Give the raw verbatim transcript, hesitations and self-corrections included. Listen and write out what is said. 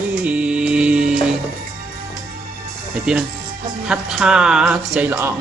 ហើយទៀតណាហត្ថាខ្ចីល្អ។